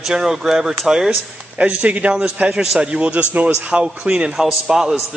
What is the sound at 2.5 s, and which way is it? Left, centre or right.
A man's voice, centre.